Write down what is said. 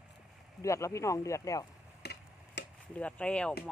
เดือดแล้วพี่น้อง เดือดแล้ว เดือดแล้ว